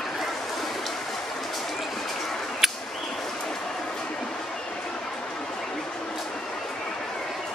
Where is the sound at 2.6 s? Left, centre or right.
Centre.